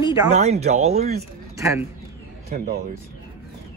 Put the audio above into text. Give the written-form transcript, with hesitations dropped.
$9? 10. $10.